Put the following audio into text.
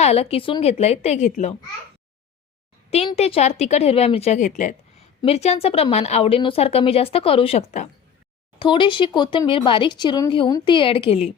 आलं किसून घेतलंय ते घेतलं. 3 ते 4 तिखट हिरव्या मिरच्या घेतल्यात. मिरच्यांचं प्रमाण आवडीनुसार कमी जास्त करू शकता. थोडीशी कोथिंबीर बारीक चिरून घेऊन ती ॲड केली.